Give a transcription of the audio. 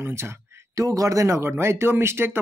हुनुहुन्छ, त्यो गर्दै नगर्नु है। त्यो मिस्टेक।